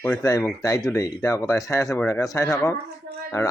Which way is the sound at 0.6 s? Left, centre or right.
Left.